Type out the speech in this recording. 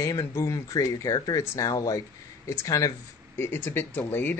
And boom, create your character. It's now like, it's kind of, it's a bit delayed.